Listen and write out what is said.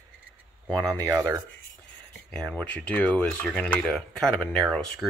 one on the other. And what you do is you're going to need a kind of a narrow screw.